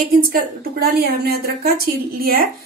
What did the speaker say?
1 inch का टुकड़ा लिया है हमने अदरक का, छील लिया है।